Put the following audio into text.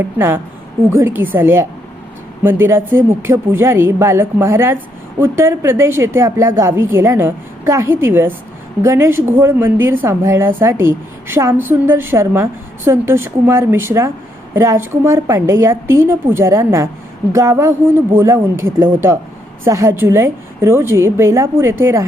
घटना उघडकीस आली आहे. मंदिराचे मुख्य पुजारी बालक महाराज उत्तर प्रदेश येथे आपल्या गावी गेल्यानं काही दिवस गणेश घोळ मंदिर सांभाळण्यासाठी श्यामसुंदर शर्मा, संतोष कुमार मिश्रा, राजकुमार पांडे या तीन पुजाऱ्यांना गावाहून बोलावून घेतलं होतं. 6 जुलै रोजी बेलापूर येथे.